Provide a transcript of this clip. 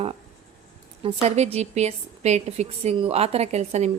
Survey GPS plate fixing, ಆ ಥರ ಕೆಲಸ ನಿಮಗೆ.